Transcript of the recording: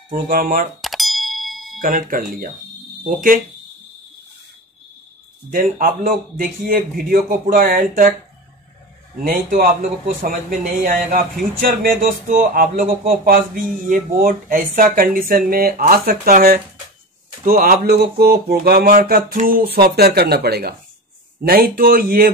Programmer connect कर लिया। Okay, then आप लोग देखिए वीडियो को पूरा एंड तक, नहीं तो आप लोगों को समझ में नहीं आएगा। फ्यूचर में दोस्तों आप लोगों को पास भी ये बोर्ड ऐसा कंडीशन में आ सकता है, तो आप लोगों को प्रोग्रामर का थ्रू सॉफ्टवेयर करना पड़ेगा, नहीं तो ये।